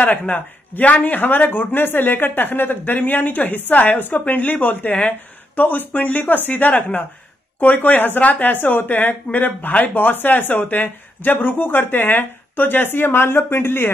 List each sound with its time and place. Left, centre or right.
0.0 s speech: left